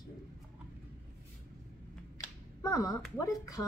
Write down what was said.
Mama, what if